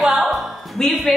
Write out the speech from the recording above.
Well, we've made